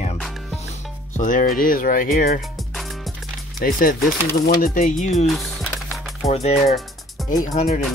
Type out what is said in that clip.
So there it is right here. They said this is the one that they use for their 800.